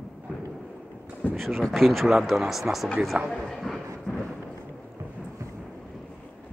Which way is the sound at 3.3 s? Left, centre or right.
Centre.